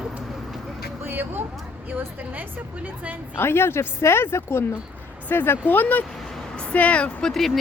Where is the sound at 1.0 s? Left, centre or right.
Right.